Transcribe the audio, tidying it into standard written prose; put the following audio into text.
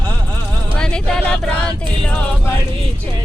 వనితల భ్రాంతిలో బడి.